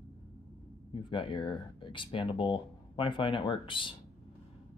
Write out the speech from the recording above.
You've got your expandable Wi-Fi networks.